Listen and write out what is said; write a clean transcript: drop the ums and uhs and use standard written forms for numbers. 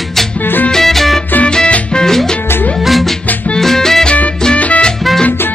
(no speech)